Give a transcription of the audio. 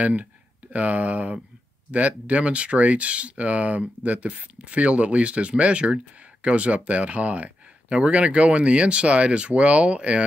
that demonstrates that the field, at least as measured, goes up that high. Now we're going to go in the inside as well.